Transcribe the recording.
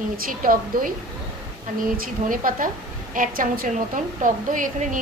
নিয়েছি টক দই আর নিয়েছি ধনে পাতা 1 চামচের মতন। টক দই এখানে।